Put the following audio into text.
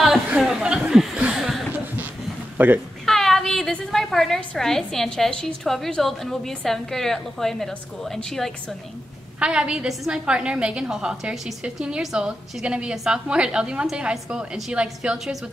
Okay. Hi, Abby. This is my partner, Soraya Sanchez. She's 12 years old and will be a 7th grader at La Jolla Middle School, and she likes swimming. Hi, Abby. This is my partner, Megan Hohalter. She's 15 years old. She's going to be a sophomore at El Diamante High School, and she likes field trips with